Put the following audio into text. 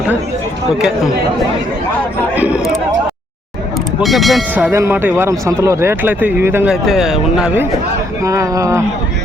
Okay okay friends, అదే అనమాట ఈ వారం సంతలో రేట్లు అయితే ఈ విధంగా అయితే ఉన్నవి.